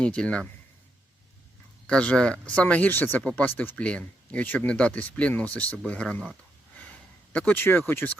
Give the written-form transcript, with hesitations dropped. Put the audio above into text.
Каже, саме гірше — це попасти в плен. І от щоб не датись в плен, носиш з собою гранату. Так от, що я хочу сказати.